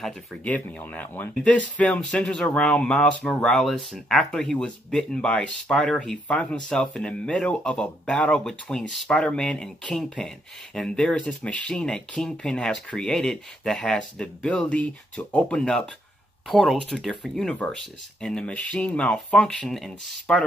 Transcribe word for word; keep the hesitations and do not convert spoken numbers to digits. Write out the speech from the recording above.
Had to forgive me on that one. This film centers around Miles Morales, and after he was bitten by a spider, he finds himself in the middle of a battle between Spider-Man and Kingpin. And there is this machine that Kingpin has created that has the ability to open up portals to different universes. And the machine malfunctioned, and Spider